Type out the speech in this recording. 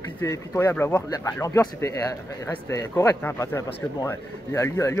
Pitoyable à voir. Bah, l'ambiance reste correcte, hein, parce que bon, Lyon.